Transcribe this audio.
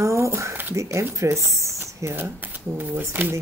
Now, the Empress here, who was feeling